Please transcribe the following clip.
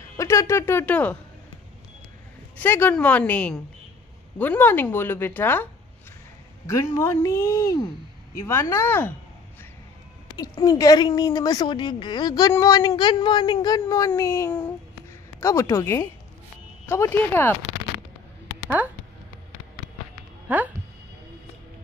उठो उठो उठो उठो। से good morning, good morning बोलो बेटा। गुड मॉर्निंग इवाना, इतनी गहरी नींद में सो रही है। Good morning, good morning, good morning. कब उठोगे? कब उठिएगा आप? हाँ हाँ।